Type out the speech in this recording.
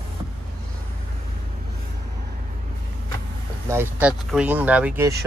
Nice touchscreen navigation.